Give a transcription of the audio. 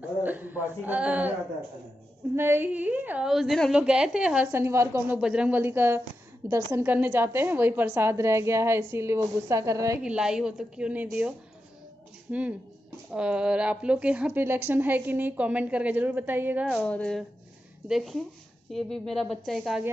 नहीं, उस दिन हम लोग गए थे, हर शनिवार को हम लोग बजरंगबली का दर्शन करने जाते हैं, वही प्रसाद रह गया है, इसीलिए वो गुस्सा कर रहे हैं कि लाई हो तो क्यों नहीं दियो। और आप लोग के यहाँ पे इलेक्शन है कि नहीं, कमेंट करके ज़रूर बताइएगा। और देखिए ये भी मेरा बच्चा एक आ गया।